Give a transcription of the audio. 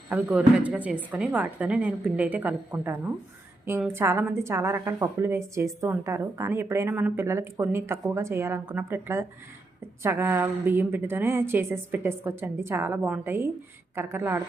అవి గోరువెచ్చగా చేసుకొని వాటితోనే నేను పిండి అయితే కలుపుకుంటాను. చాలామంది చాలా రకాల పప్పులు వేసి చేస్తూ ఉంటారు. కానీ ఎప్పుడైనా మనం పిల్లలకి కొన్ని తక్కువగా చేయాలనుకున్నప్పుడు ఇట్లా చగా బియ్యం పిండితోనే చేసేసి పెట్టేసుకోవచ్చండి. చాలా బాగుంటాయి, కరకరలాడుతూ.